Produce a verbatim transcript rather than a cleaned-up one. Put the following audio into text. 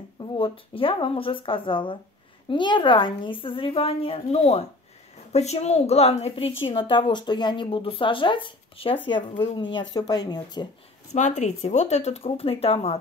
Вот, я вам уже сказала. Не раннее созревание, но почему главная причина того, что я не буду сажать, сейчас я, вы у меня все поймете. Смотрите, вот этот крупный томат.